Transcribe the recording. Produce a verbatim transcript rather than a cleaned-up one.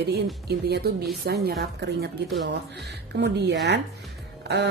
Jadi intinya tuh bisa nyerap keringat gitu loh. Kemudian.